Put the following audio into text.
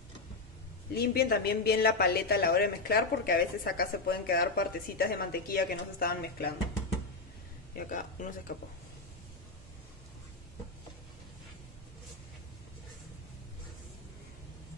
Limpien también bien la paleta a la hora de mezclar porque a veces acá se pueden quedar partecitas de mantequilla que no se estaban mezclando. Y acá uno se escapó.